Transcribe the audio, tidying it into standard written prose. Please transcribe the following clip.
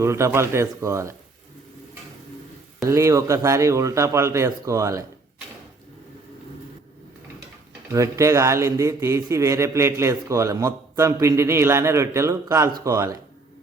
ఉల్టా పల్ట వేసుకోవాలి. మళ్ళీ ఒకసారి ఉల్టా పల్ట వేసుకోవాలి. రొట్టె కాలింది, తీసి వేరే ప్లేట్లు వేసుకోవాలి. మొత్తం పిండిని ఇలానే రొట్టెలు కాల్చుకోవాలి.